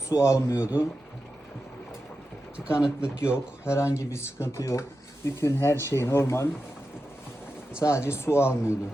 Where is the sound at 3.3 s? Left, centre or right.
Left.